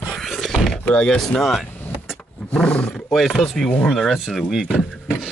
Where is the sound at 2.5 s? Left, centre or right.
Left.